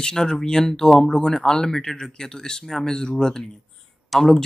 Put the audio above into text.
Revision तो हम लोगों ने अनलिमिटेड रखी है, तो इसमें हमें ज़रूरत नहीं है। हम लोग।